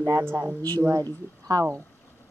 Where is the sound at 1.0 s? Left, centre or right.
Right.